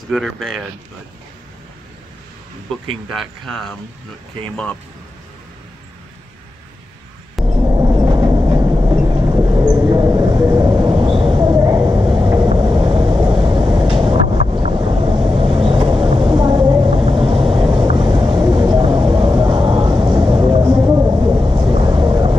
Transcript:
Good or bad, but Booking.com came up.